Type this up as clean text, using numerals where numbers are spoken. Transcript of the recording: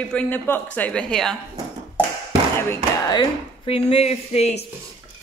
Bring the box over here. There we go. If we move these.